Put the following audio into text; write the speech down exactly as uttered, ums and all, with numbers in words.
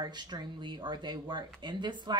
Extremely, or they were in this life.